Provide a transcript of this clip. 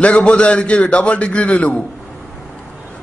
లేకపోతే ఆయనకి డబల్ డిగ్రీలు లేవు.